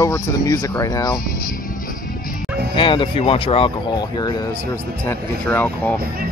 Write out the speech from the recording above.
Over to the music right now. And if you want your alcohol, here it is. Here's the tent to get your alcohol.